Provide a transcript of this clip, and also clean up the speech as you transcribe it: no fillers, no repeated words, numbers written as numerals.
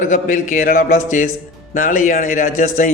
കപ്പിൽ കേരള ബ്ലാസ്റ്റേഴ്സ് നാളെയാണ് രാജസ്ഥാൻ.